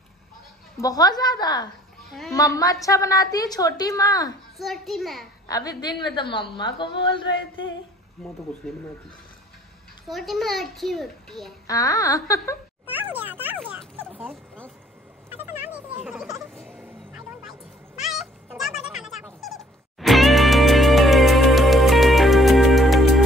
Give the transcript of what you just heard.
बहुत ज्यादा। मम्मा अच्छा बनाती है, छोटी माँ? छोटी माँ। अभी दिन में तो मम्मा को बोल रहे थे। माँ तो कुछ नहीं बनाती। छोटी माँ अच्छी होती है। हाँ।